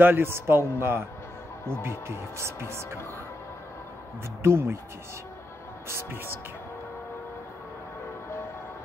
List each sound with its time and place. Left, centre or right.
0.0 s speech: right
4.4 s speech: right
5.9 s speech: right